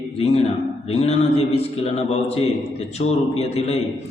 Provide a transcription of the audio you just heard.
રીંગણાના જે 20 કિલોના ભાવ છે તે 100 રૂપિયાથી લઈ.